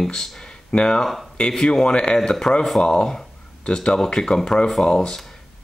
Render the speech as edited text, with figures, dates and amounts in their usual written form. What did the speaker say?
Now, if you want to add the profile, just double click on profiles.